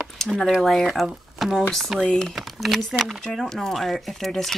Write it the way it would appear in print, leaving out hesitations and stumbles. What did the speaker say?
Another layer of mostly these things, which I don't know if they're discontinued.